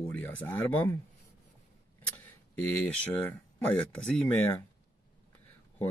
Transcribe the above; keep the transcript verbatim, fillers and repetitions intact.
Az árban, és ma jött az e-mail,